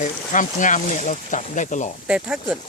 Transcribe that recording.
ความงามเนี่ยเราจับได้ตลอด แต่ถ้าเกิด